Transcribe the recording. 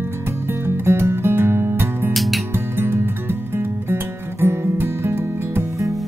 (no speech)